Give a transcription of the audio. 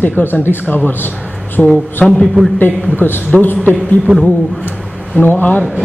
Takers and risk averse. So some people take, because those take people who are